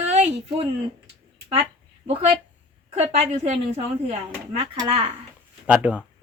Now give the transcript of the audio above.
ย ฝุ่น ปัดบ่เคย เคยปัดอยู่เทื่อหนึ่งสองเทื่อมักคาร่า ปัดดู.